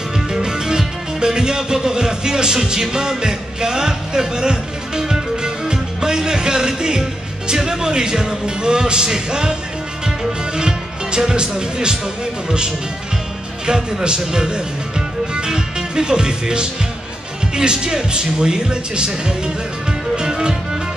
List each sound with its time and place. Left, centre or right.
0.3 s music: right
7.4 s speech: centre
10.0 s music: right
12.4 s speech: right
20.2 s music: right